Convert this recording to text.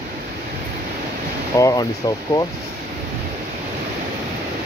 All on the south coast.